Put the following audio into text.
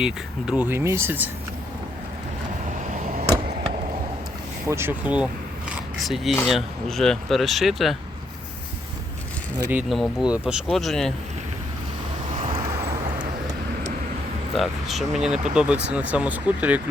Рік, другий місяць. По чохлу сидіння вже перешите. На рідному були пошкоджені. Так, що мені не подобається на цьому скутері,